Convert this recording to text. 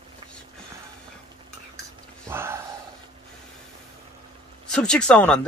와. 습식 사우나인데.